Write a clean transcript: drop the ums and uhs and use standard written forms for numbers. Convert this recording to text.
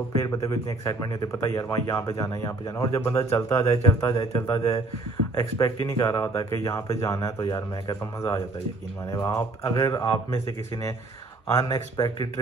फिर बंदे को इतनी एक्साइटमेंट नहीं होती, पता यार वहाँ यहाँ पे जाना है, यहाँ पे जाना है। और जब बंदा चलता जाए चलता जाए चलता जाए, एक्सपेक्ट ही नहीं कर रहा होता कि यहाँ पे जाना है, तो यार मैं कहता हूँ मज़ा आ जाता है, यकीन माने। आप अगर आप में से किसी ने अनएक्सपेक्टेड।